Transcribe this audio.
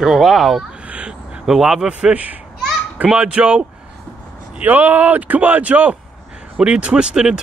Wow. The lava fish? Yeah. Come on, Joe. Oh, come on, Joe. What are you twisting and